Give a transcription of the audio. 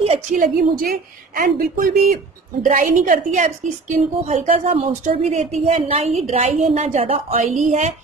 ही अच्छी लगी मुझे एंड बिल्कुल भी ड्राई नहीं करती है आपकी स्किन को, हल्का सा मॉइस्चर भी देती है, ना ये ड्राई है ना ज़्यादा ऑयली है।